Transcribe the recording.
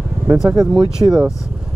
Mensajes muy chidos.